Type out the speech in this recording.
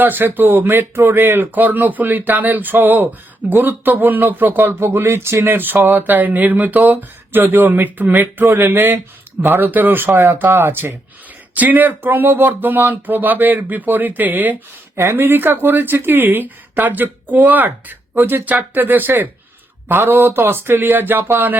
সেতু, metro rail, Karnaphuli tunnel সহ গুরুত্বপূর্ণ প্রকল্পগুলি চীনের সহায়তায় নির্মিত, যদিও মেট্রো রেলে ভারতেরও সহায়তা আছে। চীনের ক্রমবর্ধমান প্রভাবের বিপরীতে আমেরিকা করেছে কি, তার যে কোয়াড, ওই যে চারটে দেশের, ভারত, অস্ট্রেলিয়া, জাপান।